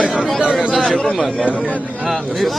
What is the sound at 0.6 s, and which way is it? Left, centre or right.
Speech, centre.